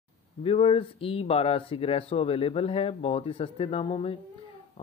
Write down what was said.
Viewers, E12 सिगरेसो available है बहुत ही सस्ते दामों में।